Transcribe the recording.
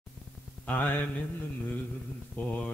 I'm in the mood for.